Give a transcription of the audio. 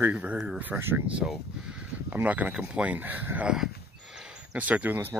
Very, very refreshing, so I'm not going to complain. I'm going to start doing this more.